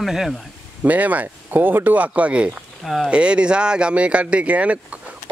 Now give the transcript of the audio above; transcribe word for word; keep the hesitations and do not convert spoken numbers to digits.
මෙහෙමයි. මෙහෙමයි. කෝටුවක් වගේ. ඒ නිසා ගමේ කට්ටිය කියන්නේ.